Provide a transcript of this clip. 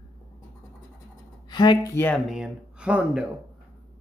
Heck yeah, man. Hundo.